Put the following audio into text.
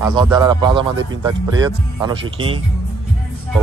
As rodas dela era prata, mandei pintar de preto, lá no Chiquinho.